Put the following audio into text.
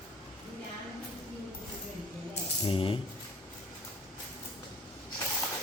ഏ?